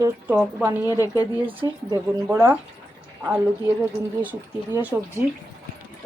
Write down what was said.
টক বানিয়ে রেখে দিয়েছি, বেগুন বড়া, আলু দিয়ে বেগুন দিয়ে শুটকি দিয়ে সবজি।